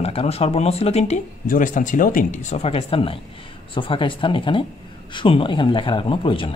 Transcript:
না, কারণ স্বরবর্ণ ছিল তিনটি, জোড় স্থান ছিল তিনটি, সো ফাঁকা স্থান নাই, সো ফাঁকা স্থান এখানে শূন্য, এখানে লেখার আর কোনো প্রয়োজন।